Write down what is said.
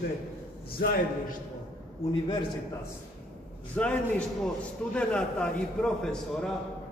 Zajedništvo, universitas, zajedništvo studenata i profesora.